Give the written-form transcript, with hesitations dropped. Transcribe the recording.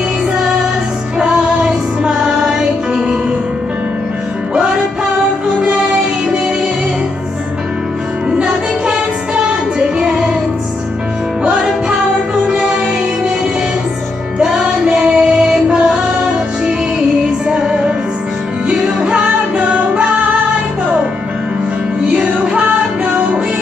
Jesus Christ, my King. What a powerful name it is. Nothing can stand against. What a powerful name it is. The name of Jesus. You have no rival. You have no